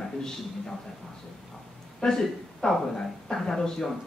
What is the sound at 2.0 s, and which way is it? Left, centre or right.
Speech, centre.